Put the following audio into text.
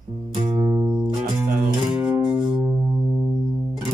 Hasta do.